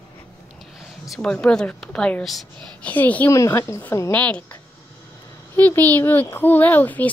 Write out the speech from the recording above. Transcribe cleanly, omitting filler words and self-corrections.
So my brother Papyrus, he's a human hunting fanatic. He'd be really cool out if he